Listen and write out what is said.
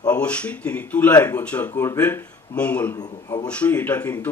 অবশ্যই তিনি তুলায় গোচর করবেন মঙ্গল গ্রহ। অবশ্যই এটা কিন্তু